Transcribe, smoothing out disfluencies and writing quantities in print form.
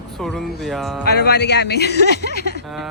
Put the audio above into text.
Sorundu ya. Arabayla gelmeyin. Ha.